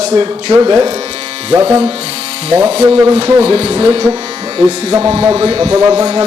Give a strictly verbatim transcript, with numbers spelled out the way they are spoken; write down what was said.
İşte şöyle, zaten Malatyalıların çoğu Denizli'ye çok eski zamanlarda atalardan gelme.